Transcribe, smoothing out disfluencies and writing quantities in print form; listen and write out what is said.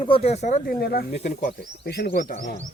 కోత వేస్తారా దీన్ని ఎలా? మిషన్ కోత. మిషన్ కోత.